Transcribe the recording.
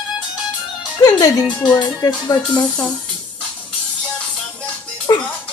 Când dă din cur, ca să facem așa?